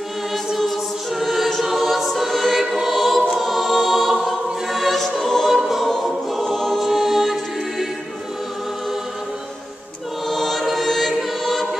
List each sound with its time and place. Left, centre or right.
1.2 s choir: centre
2.6 s music: centre
4.1 s choir: centre
6.4 s choir: centre
6.8 s choir: centre
10.2 s choir: centre